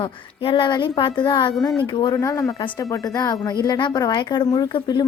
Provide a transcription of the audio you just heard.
எல்லா வேலையும் பார்த்து தான் ஆகணும். இன்றைக்கி ஒரு நாள் நம்ம கஷ்டப்பட்டு தான் ஆகணும். இல்லைன்னா அப்புறம் வயக்காடு முழுக்க பில்லு.